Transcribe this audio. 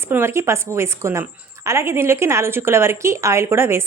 Spoon వరకు పసుపు వేసుకుందాం. అలాగే దీనిలోకి 4 చుక్కల వరకు ఆయిల్ కూడా వేసుకుందాం.